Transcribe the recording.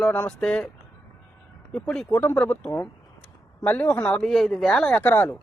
Hello నమస్తే. ఇప్పుడు ఈ కూటమి ప్రభుత్వం మళ్ళీ ఒక 45,000 ఎకరాలు.